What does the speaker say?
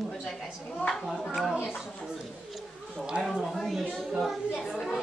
Would you like ice cream? O'clock of August. So I don't know who Mr. Tucker.